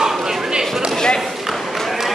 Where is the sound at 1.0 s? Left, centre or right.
Centre.